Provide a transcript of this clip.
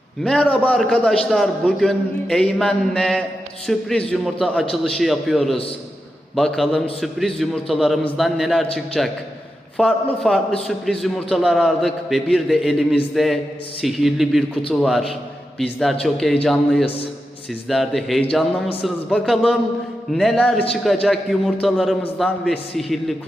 Merhaba arkadaşlar, bugün Eymen'le sürpriz yumurta açılışı yapıyoruz. Bakalım sürpriz yumurtalarımızdan neler çıkacak. Farklı farklı sürpriz yumurtalar aldık ve bir de elimizde sihirli bir kutu var. Bizler çok heyecanlıyız. Sizler de heyecanlı mısınız? Bakalım neler çıkacak yumurtalarımızdan ve sihirli